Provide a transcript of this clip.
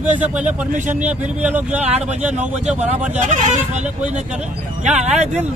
बजे से पहले परमिशन नहीं है, फिर भी ये लोग जो है 8 बजे 9 बजे बराबर जा रहे हैं, पुलिस वाले कोई नहीं कर रहे। यहाँ आए दिन।